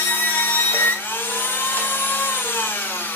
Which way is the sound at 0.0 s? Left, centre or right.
Left.